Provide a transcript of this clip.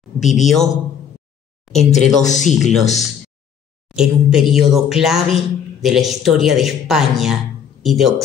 Vivió entre dos siglos, en un periodo clave de la historia de España y de